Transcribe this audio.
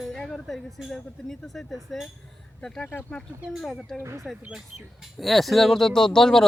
11 তারিখে সিজার করতে নিতে চাইতেছে, তা টাকা মাত্র 15,000 টাকা গুছাইতে পারছি। সিজার করতে তো 10-12।